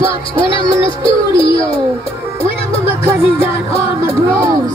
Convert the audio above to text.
Box when I'm in the studio. When I'm with my cousins and all my bros.